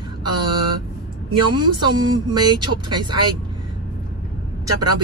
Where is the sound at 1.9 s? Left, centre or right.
Centre.